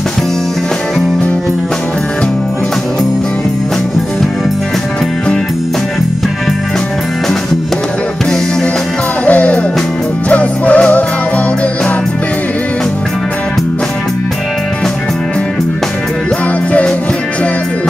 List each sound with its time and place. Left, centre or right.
9.2 s music: left